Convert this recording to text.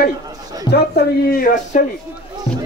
ちょっと右、わっしょい。